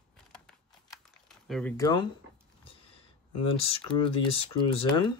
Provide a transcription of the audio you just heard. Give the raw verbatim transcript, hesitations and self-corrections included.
There we go. And then screw these screws in.